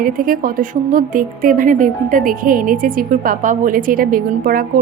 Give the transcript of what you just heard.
বাইরে থেকে কত সুন্দর দেখতে, মানে বেগুনটা দেখে এনেছে চিকুর পাপা, বলেছে এটা বেগুন পোড়া।